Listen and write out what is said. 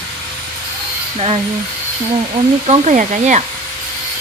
Là ôm mi con cái nhà cái nhỉ.